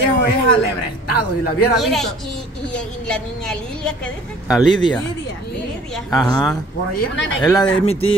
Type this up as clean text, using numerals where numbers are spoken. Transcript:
Viejo es alebrestado y la viera visto. Y la niña Lilia, ¿qué dice? A Lidia. Lidia. Ajá. Por allá. Es la de mi tía.